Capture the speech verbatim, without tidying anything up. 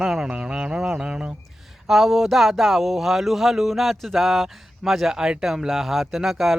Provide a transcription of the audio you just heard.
आवो दादा ओ, हलू हलू नाच जा, माझ्या आयटमला हात नका.